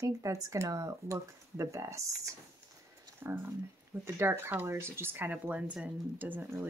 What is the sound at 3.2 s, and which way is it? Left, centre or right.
Speech, right.